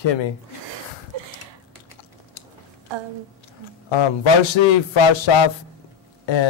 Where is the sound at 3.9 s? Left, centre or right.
Left.